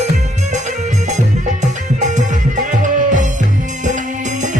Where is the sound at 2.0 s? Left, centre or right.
Right.